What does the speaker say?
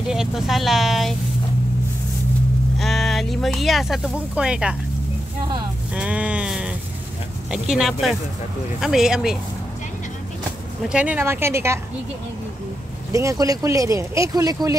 Dia eto salai. 5 riyal satu bungkus eh, Kak. Ya. Lagi nak apa? Ambil, ambil. Macam mana nak makan dia, Kak? Gigit dengan gigi. Dengan kulit-kulit dia. Eh, kulit-kulit.